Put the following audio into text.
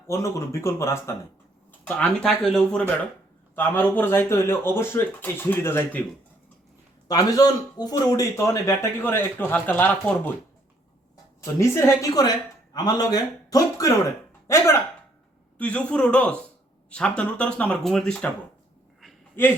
অন্য কোনো বিকল্প রাস্তা নেই। তো আমি থাকি হইলে উপরে বেড়ো, তো আমার উপরে যাইতে হইলে অবশ্যই এই সিঁড়িতে যাইতে হইব। তো আমি যখন উপরে উঠি তখন এই ব্যাটটা কি করে একটু হালকা লাড়া পড়বই। তো নিচের হ্যাঁ কি করে আমার লগে থপ করে ওঠে, এই বেড়া তুই যে উপরে উঠোস সাবধান উঠতারস না, আমার ঘুমের ডিস্টার্ব। এই।